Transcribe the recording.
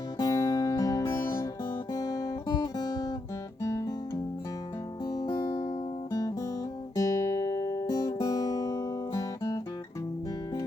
(no speech)